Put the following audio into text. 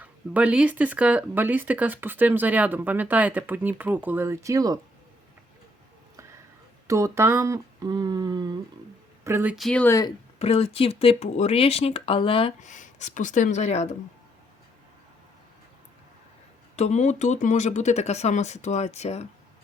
Балістика з пустим зарядом. Пам'ятаєте, по Дніпру, коли летіло, то там прилетів типу Орешник, але з пустим зарядом. Тому тут може бути така сама ситуація.